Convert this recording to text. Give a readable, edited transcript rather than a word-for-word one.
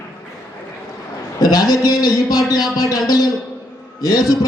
రాజకీయంగా ఈ పార్టీ ఆ పార్టీ అంటలేను. యేసు.